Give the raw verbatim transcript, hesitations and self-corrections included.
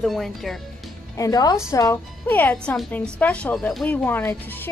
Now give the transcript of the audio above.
The winter. And also, we had something special that we wanted to share.